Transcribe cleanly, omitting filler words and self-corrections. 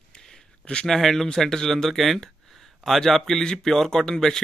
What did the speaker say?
Krishna handloom centre Jalandhar cantt. आज आपके लिए जी pure cotton bedsheet.